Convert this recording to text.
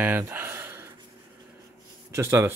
And just other